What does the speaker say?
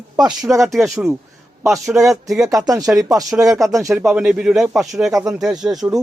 500 টাকা থেকে শুরু, 500 টাকার থেকে কাতান শাড়ি, 500 টাকার কাতান শাড়ি পাবেন এই ভিডিওটায়। 500 টাকা কাতান থেকে শুরু।